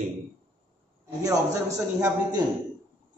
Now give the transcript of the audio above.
Here observation you have written.